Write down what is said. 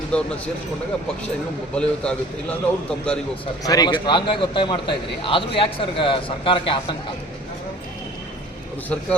ಅವ್ರನ್ನ ಸೇರಿಸ್ಕೊಂಡಾಗ ಪಕ್ಷ ಇನ್ನೂ ಬಲಯುತ ಆಗುತ್ತೆ. ಇಲ್ಲಾಂದ್ರೆ ಅವರು ತಮ್ಮ ದಾರಿಗೆ ಹೋಗ್ತಾರೆ. ಸರ್, ಈಗ ಸ್ಟ್ರಾಂಗ್ ಆಗಿ ಒತ್ತಾಯ ಮಾಡ್ತಾ ಇದ್ರಿ, ಆದ್ರೂ ಯಾಕೆ ಸರ್ ಸರ್ಕಾರಕ್ಕೆ ಆತಂಕ? ಅದು ಸರ್ಕಾರ.